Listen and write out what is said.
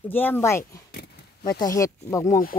แย้มไว้ ไว้ถ้าเฮ็ดบักม่วงก